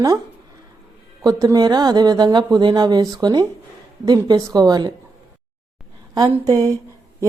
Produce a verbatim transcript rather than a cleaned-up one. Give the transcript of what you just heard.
కొత్తిమీర, అదేవిధంగా పుదీనా వేసుకొని దింపేసుకోవాలి. అంతే.